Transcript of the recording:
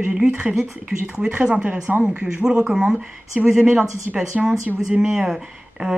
J'ai lu très vite et que j'ai trouvé très intéressant, donc je vous le recommande si vous aimez l'anticipation, si vous aimez